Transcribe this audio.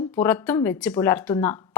പുറത്തും വെച്ച് പുലർത്തുന്ന.